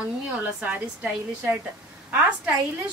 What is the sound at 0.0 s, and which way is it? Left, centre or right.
A woman's voice, centre.